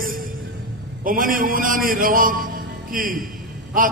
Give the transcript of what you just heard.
و منی ہونانی روانکی آ۔